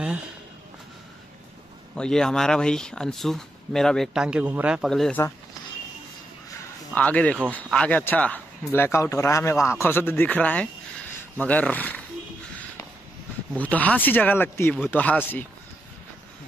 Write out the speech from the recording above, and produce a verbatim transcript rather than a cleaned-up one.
और ये हमारा भाई अंशु मेरा बैग टांग के घूम रहा है पगले जैसा। आगे देखो, आगे अच्छा ब्लैकआउट हो रहा है, मेरे को आंखों से तो दिख रहा है मगर भूतहा सी जगह लगती है, भूतहा सी।